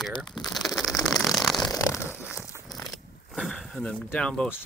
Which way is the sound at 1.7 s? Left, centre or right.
Left.